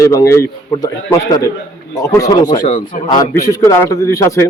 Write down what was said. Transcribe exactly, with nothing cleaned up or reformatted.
এবং এই হেডমাস্টারের অপসারণ চাই। আর বিশেষ করে আরেকটা জিনিস আছে।